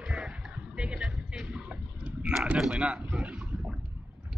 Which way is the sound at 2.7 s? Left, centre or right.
Centre.